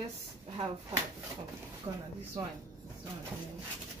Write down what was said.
Just have part of corner, this one, and then.